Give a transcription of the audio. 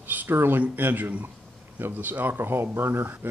Stirling engine. You have this alcohol burner.